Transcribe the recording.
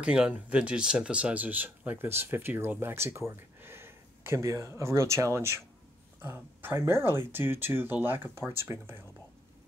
Working on vintage synthesizers like this 50-year-old Maxikorg can be a real challenge, primarily due to the lack of parts being available.